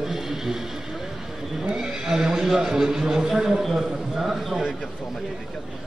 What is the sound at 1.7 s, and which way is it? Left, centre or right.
A man's voice, centre.